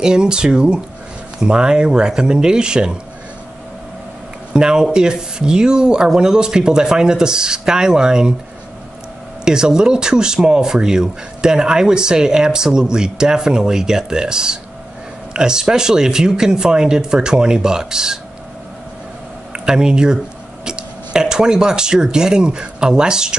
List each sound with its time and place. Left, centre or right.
0.0 s speech: centre
4.6 s speech: centre
9.4 s speech: centre
19.5 s speech: centre